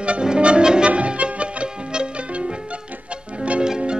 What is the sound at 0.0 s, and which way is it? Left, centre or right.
Music, right.